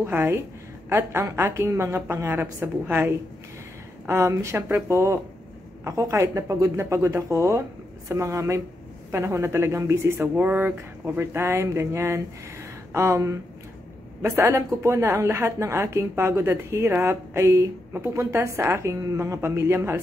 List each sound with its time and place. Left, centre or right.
0.0 s a woman's voice: right